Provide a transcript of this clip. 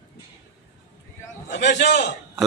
Ramesh.